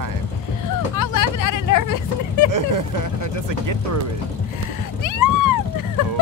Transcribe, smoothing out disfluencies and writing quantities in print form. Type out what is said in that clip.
I'm laughing at a nervousness. Just to get through it. Dion!